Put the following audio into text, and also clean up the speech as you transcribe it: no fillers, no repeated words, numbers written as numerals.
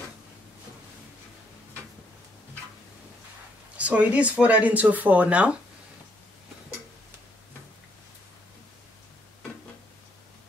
So it is folded into four now.